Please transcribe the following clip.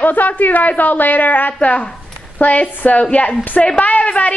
We'll talk to you guys all later at the place. So yeah, say bye everybody.